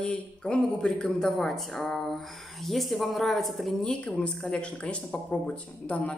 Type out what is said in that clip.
И кому могу порекомендовать? Если вам нравится эта линейка Women's Collection, конечно, попробуйте. Да,